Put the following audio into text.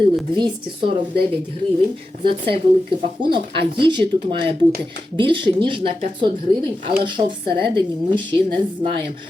249 гривень за цей великий пакунок, а їжі тут має бути більше, ніж на 500 гривень, але що всередині, ми ще не знаємо.